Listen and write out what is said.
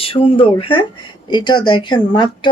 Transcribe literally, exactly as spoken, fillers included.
সুন্দর। হ্যাঁ, এটা দেখেন মাত্র।